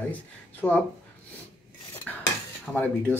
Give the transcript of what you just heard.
सो आप हमारा वीडियो।